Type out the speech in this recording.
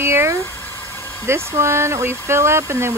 Here, this one we fill up and then